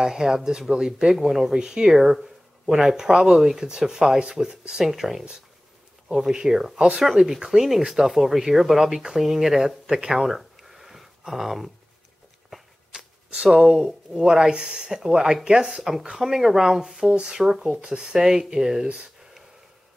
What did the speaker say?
I have this really big one over here when I probably could suffice with sink drains over here. I'll certainly be cleaning stuff over here, but I'll be cleaning it at the counter. So what I guess I'm coming around full circle to say is,